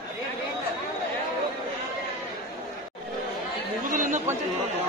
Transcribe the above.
ಮುಗಿದಿಲ್ಲ ಇನ್ನೂ ಪಂಚಾಯತ್.